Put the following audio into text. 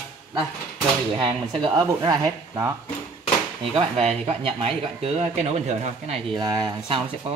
Đây, thường thì gửi hàng mình sẽ gỡ vụn nó ra hết. Đó. Thì các bạn về thì các bạn nhận máy thì các bạn cứ kết nối bình thường thôi. Cái này thì là sau nó sẽ có.